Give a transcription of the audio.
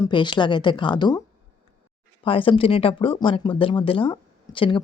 Paste లాగా అయితే కాదు. పాయసం తినేటప్పుడు మనకు మధ్యలో మధ్యలో శనగ.